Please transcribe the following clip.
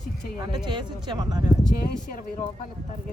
అంటే చేసి ఇచ్చేయమన్నారు. చేసి 20 రూపాయలు ఇస్తారు.